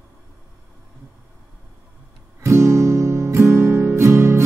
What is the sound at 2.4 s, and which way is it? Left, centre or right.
Music, right.